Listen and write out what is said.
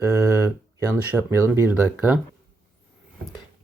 Yanlış yapmayalım, bir dakika.